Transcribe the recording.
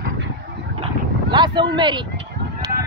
Lasă umerii!